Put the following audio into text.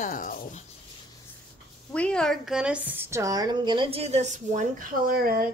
We are gonna start, I'm gonna do this one color at a